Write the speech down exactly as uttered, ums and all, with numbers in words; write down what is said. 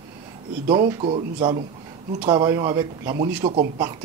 Et donc, nous allons, nous travaillons avec la MONUSCO comme partenaire.